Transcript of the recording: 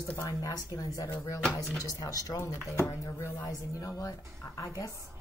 Divine masculines that are realizing just how strong that they are, and they're realizing, you know what, I guess.